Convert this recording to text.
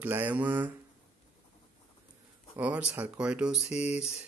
Glioma or sarcoidosis.